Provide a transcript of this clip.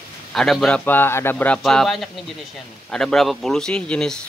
Ada berapa Banyak nih jenisnya nih. Ada berapa puluh sih jenis?